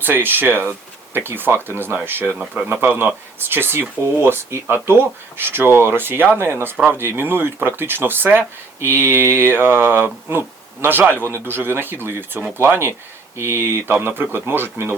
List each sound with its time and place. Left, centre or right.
0.0 s speech: right